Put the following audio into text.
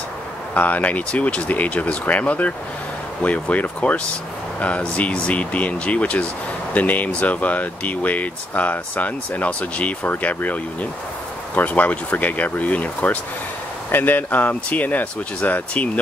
92, which is the age of his grandmother. Way of Wade, of course. Z, Z, D, and G, which is the names of D. Wade's sons, and also G for Gabrielle Union. Of course, why would you forget Gabrielle Union, of course? And then TNS, which is Team No.